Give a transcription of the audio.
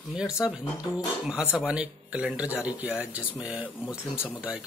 Mayor साहब, हिंदू महासभा ने एक कैलेंडर जारी किया है जिसमें मुस्लिम समुदाय।